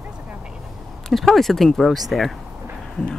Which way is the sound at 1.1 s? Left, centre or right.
Centre.